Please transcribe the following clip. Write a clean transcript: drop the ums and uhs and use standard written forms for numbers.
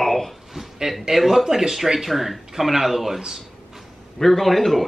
It looked like a straight turn coming out of the woods. We were going into the woods.